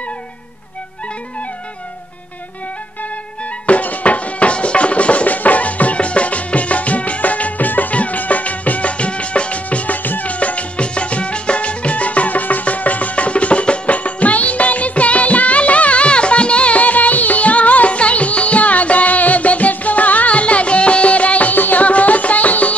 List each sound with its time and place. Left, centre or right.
3.6 s music: left